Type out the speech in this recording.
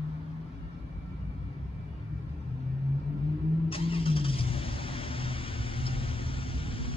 (no speech)